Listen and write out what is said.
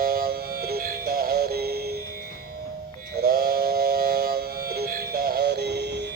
Krishna Hare Ram Krishna Hare.